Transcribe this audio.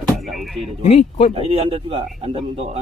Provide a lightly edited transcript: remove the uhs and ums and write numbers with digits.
Enggak fungsi ini. Ini kok Nah, ini Anda juga, Anda untuk.